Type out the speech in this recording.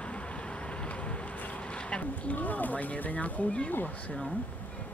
Mají někde nějakou díru asi, no.